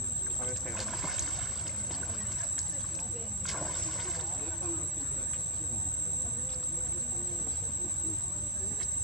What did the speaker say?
A ver, este grande.